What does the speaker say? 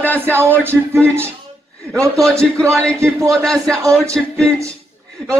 Foda-se a outfit. Eu tô de Chronic, foda-se a outfit. Eu